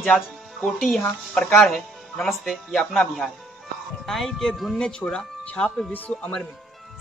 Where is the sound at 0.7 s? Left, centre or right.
Centre.